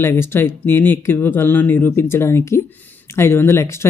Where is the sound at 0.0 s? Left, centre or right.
Left.